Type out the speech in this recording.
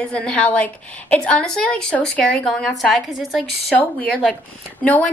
And how like it's honestly like so scary going outside because it's like so weird, like no one